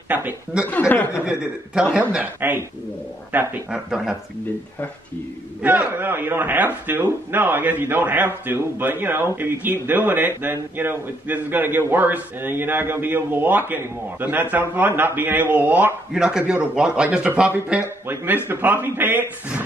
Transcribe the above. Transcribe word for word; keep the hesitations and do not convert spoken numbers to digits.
Stop it. Tell him that. Hey, stop it. I don't have to. Didn't have to. No, no, you don't have to. No, I guess you don't have to, but, you know, if you keep doing it, then, you know, it, this is gonna get worse, and you're not gonna be able to walk anymore. Doesn't that sound fun? Not being able to walk? You're not gonna be able to walk like Mister Puffy Pants? Like Mister Puffy Pants?